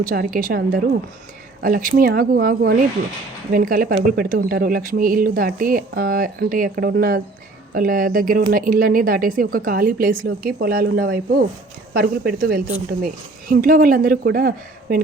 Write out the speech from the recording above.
చారుకేశ అందరూ లక్ష్మి ఆగు ఆగు అని వెనకాలే పరుగులు పెడుతూ ఉంటారు. లక్ష్మి ఇల్లు దాటి అంటే అక్కడ ఉన్న వాళ్ళ దగ్గర ఉన్న ఇళ్ళన్నీ దాటేసి ఒక ఖాళీ ప్లేస్లోకి పొలాలు ఉన్న వైపు పరుగులు పెడుతూ వెళ్తూ ఉంటుంది. ఇంట్లో వాళ్ళందరూ కూడా.